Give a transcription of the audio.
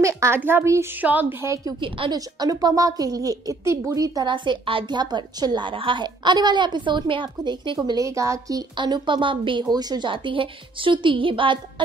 में आध्या भी शॉक्ड है क्योंकि अनुज अनुपमा के लिए इतनी बुरी तरह से आध्या पर चिल्ला रहा है। आने वाले एपिसोड में आपको देखने को मिलेगा कि अनुपमा बेहोश हो जाती है। श्रुति ये बात